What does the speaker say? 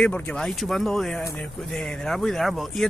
Porque va a ir chupando del árbol y del árbol. Y